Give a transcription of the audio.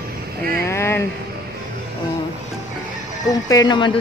Ayan. Oh. Compare naman doon.